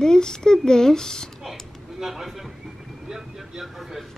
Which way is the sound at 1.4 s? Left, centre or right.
Centre.